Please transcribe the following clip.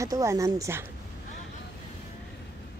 파도와 남자.